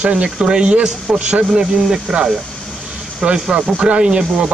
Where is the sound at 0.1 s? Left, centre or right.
Right.